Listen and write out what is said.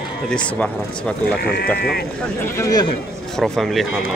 هذه الصباح راه تبارك الله كانت داخله خروفه مليحة.